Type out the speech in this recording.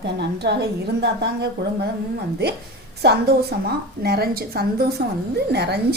நன்றாக இருந்தால் தாங்க குடும்பமும் வந்து சந்தோஷமாக நிறைஞ்சு, சந்தோஷம் வந்து நிறைஞ்சு.